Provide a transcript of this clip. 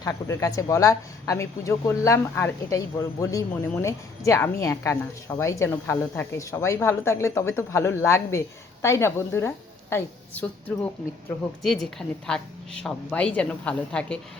ঠাকুরের কাছে বলার। আমি পুজো করলাম আর এটাই বলি মনে মনে যে আমি একা না, সবাই যেন ভালো থাকে। সবাই ভালো থাকলে তবে তো ভালো লাগবে, তাই না বন্ধুরা? তাই শত্রু হোক মিত্র হোক, যে যেখানে থাক, সবাই যেন ভালো থাকে।